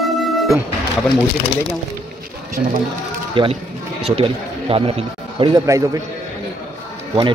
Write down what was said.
क्यों अपन मूर्ति खरीदे क्या वो कृष्ण भगवान की, ये वाली, ये छोटी वाली साथ में रखेंगे। What is the price of it? 180।